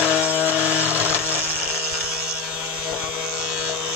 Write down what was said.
(no speech)